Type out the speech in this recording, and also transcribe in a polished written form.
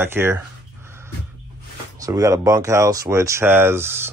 Back here. So we got a bunkhouse which has